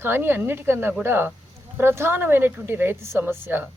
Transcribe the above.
కానీ అన్నిటికన్నా కూడా ప్రధానమైనటువంటి రైతు సమస్య.